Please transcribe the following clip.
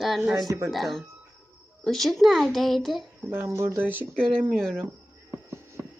Hadi bakalım. Işık neredeydi? Ben burada ışık göremiyorum.